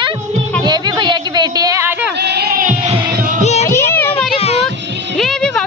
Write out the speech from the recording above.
ये भी भैया की बेटी है, आजा। ये भी हमारी बुआ, ये भी।